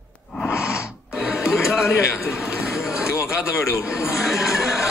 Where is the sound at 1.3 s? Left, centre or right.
Centre.